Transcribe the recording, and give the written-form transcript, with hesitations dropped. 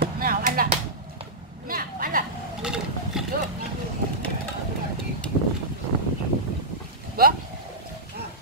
Nào ăn lại. Nào ăn lại. Bữa.